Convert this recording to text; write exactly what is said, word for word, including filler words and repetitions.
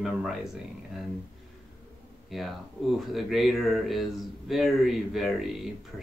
Memorizing. And yeah, ooh, the grader is very, very